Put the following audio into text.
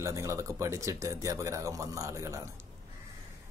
നിങ്ങളതൊക്കെ പഠിച്ചിട്ട് അധ്യാപകരാകാൻ വന്ന ആളുകളാണ്.